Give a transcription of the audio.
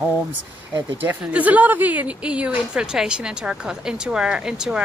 Homes. They definitely. There's a lot of EU infiltration into our.